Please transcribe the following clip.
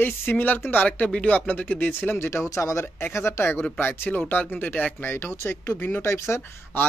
এই সিমিলার কিন্তু আরেকটা ভিডিও আপনাদেরকে দিয়েছিলাম, যেটা হচ্ছে আমাদের 1000 টাকা করে প্রাইস ছিল, ওটার কিন্তু এটা এক না, এটা হচ্ছে একটু ভিন্ন টাইপসের। আর